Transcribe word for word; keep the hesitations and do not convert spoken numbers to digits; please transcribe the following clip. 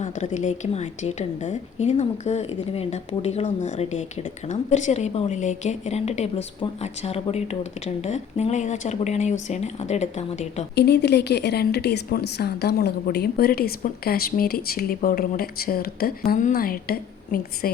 പാത്രത്തിലേക്ക് മാറ്റിയിട്ടുണ്ട്. ഇനി നമുക്ക് ഇതിന് വേണ്ട പൊടികളൊന്ന് റെഡിയാക്കി എടുക്കണം. ഒരു ചെറിയ ബൗളിലേക്ക് രണ്ട് ടേബിൾ സ്പൂൺ അച്ചാർ പൊടി ഇട്ട് കൊടുത്തിട്ടുണ്ട്. നിങ്ങൾ ഏത് അച്ചാർ പൊടിയാണ് യൂസ് ചെയ്യണേ അത് എടുത്താൽ മതി കേട്ടോ. ഇനി ഇതിലേക്ക് രണ്ട് ടീസ്പൂൺ സാദാ മുളക് പൊടിയും ഒരു ടീസ്പൂൺ കാശ്മീരി ചില്ലി പൗഡറും കൂടെ ചേർത്ത് നന്നായിട്ട് മിക്സ്.